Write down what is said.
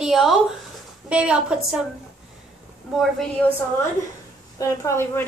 Maybe I'll put some more videos on, but I'm probably running.